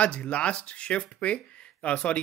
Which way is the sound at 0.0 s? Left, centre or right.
Left.